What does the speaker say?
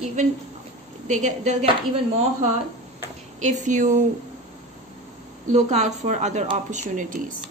They'll get even more hurt if you look out for other opportunities.